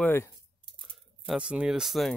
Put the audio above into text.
Way. That's the neatest thing.